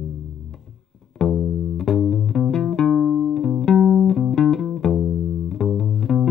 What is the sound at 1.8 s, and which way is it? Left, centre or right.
Music, centre.